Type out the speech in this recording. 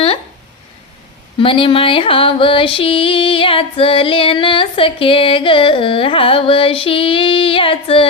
म्हणे माय हावशी याचलेन सखे ग, हावशी याच.